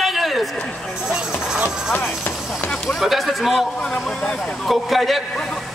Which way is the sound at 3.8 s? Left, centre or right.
Centre.